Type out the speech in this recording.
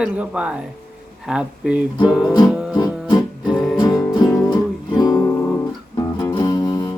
เข้าไป Happy birthday to you.